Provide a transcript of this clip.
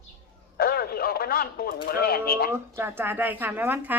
เออ สิออกไปนอนพุ้นมื้อแลงนี่นะ โอ้ จ้า จ้า ได้ค่ะ แม่วันค่ะ